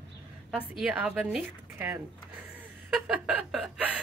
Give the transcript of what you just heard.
Was ihr aber nicht kennt.